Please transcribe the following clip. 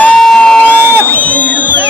రాష్ట్రం విడిపోయే.